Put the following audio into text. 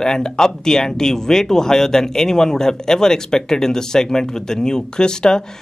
And up the ante way too higher than anyone would have ever expected in this segment with the new Crysta.